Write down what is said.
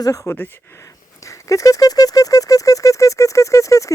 Заходить. Киць, киць, киць, киць, киць, киць, киць, киць, киць, киць, киць, киць, киць, киць.